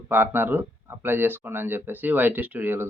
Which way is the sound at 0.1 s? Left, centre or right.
Right.